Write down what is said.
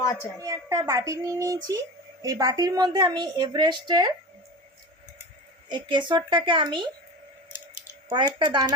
চাই। আমি একটা বাটি নিয়ে নিয়েছি। এই বাটির মধ্যে আমি এভারেস্টের এই কেশরটাকে আমি কয়েকটা দানা।